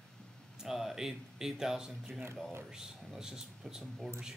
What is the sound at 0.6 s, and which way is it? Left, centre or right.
Speech, centre.